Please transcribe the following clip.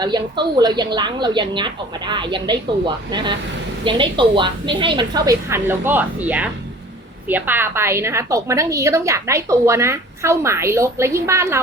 เรายังสู้เรายังล้างเรายังงัดออกมาได้ ยังได้ตัวนะคะยังได้ตัวไม่ให้มันเข้าไปพันแล้วก็เสียปลาไปนะคะ ตกมาทั้งทีก็ต้องอยากได้ตัวนะ เข้าหมายลกและยิ่งบ้านเรา